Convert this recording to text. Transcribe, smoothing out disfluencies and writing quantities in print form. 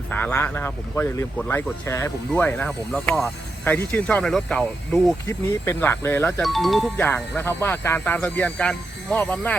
สาระนะครับผมก็อย่าลืมกดไลค์กดแชร์ให้ผมด้วยนะครับผมแล้วก็ใครที่ชื่นชอบในรถเก่าดูคลิปนี้เป็นหลักเลย แล้วจะรู้ทุกอย่างนะครับว่าการตามทะเบียนการมอบอำนาจ